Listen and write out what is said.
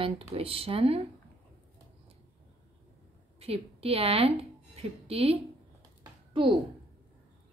Question 50 and 52.